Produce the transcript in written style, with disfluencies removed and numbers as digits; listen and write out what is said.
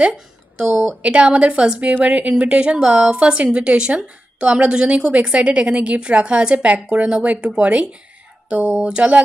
তো এটা আমাদের ফার্স্ট বিয়ে বাড়ির ইনভিটেশন বা ফার্স্ট ইনভিটেশন। তো আমরা দুজনেই খুব এক্সাইটেড। এখানে গিফট রাখা আছে, প্যাক করে নেবো একটু পরেই। তো চলো।